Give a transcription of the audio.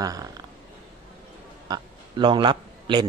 รองรับเลน